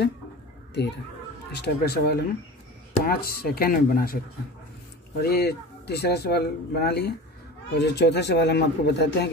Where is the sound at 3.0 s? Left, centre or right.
Left.